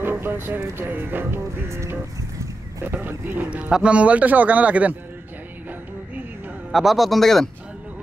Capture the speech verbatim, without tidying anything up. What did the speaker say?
আপনার মোবাইলটা সহ ওখানে রাখি দেন, আবার প্রথম থেকে দেন।